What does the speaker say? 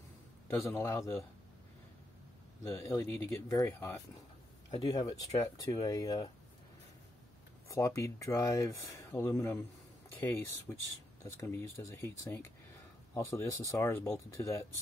Doesn't allow the LED to get very hot. I do have it strapped to a floppy drive aluminum case, which that's going to be used as a heatsink. Also, the SSR is bolted to that.